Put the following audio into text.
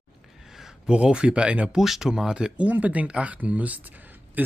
Worauf ihr bei einer Buschtomate unbedingt achten müsst, ist